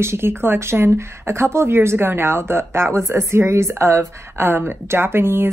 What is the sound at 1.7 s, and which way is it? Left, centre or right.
Speech, right.